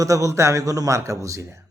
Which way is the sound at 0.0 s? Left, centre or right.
Right.